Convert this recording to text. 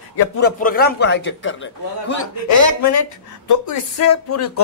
या पूरा प्रोग्राम को हाईजेक कर रहे हैं। एक मिनट, तो इससे पूरी।